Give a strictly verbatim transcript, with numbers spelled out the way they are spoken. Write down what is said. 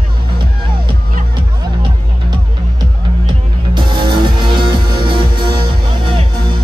(no speech)